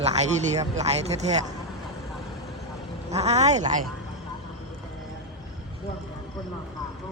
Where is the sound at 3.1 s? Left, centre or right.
Right.